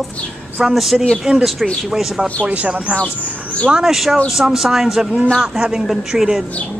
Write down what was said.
From the City of Industry. She weighs about 47 pounds. Lana shows some signs of not having been treated.